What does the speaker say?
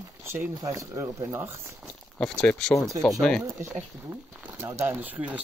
€57 per nacht. Maar voor twee personen, dat valt mee. Is echt te doen. Nou, daar in de schuur.